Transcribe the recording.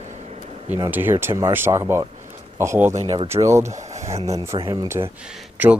You know, to hear Tim Marsh talk about a hole they never drilled, and then for him to drill